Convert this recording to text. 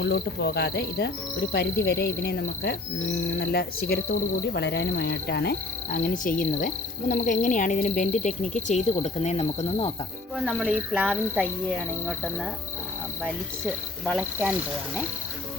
മുകളിലോട്ട് പോകാതെ ഇത് ഒരു പരിധി വരെ ഇതിനെ നമുക്ക് നല്ല ശിഖരത്തോടു കൂടി വളരാനുമായിട്ടാണ് അങ്ങനെ ചെയ്യുന്നത്. അപ്പോൾ നമുക്ക് എങ്ങനെയാണ് ഇതിന് ബെൻഡ് ടെക്നിക്ക് ചെയ്ത് കൊടുക്കുന്നതെന്ന് നമുക്കൊന്ന് നോക്കാം. അപ്പോൾ നമ്മൾ ഈ പ്ലാവിൻ തയ്യാണ് ഇങ്ങോട്ടൊന്ന് വലിച്ച് വളയ്ക്കാൻ പോവാണേ.